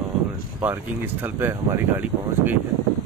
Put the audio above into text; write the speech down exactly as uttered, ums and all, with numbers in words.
और पार्किंग स्थल पे हमारी गाड़ी पहुंच गई है।